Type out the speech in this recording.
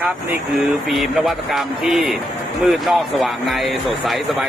ครับนี่คือฟิล์มนวัตกรรมที่มืดนอกสว่างในสดใสสบาย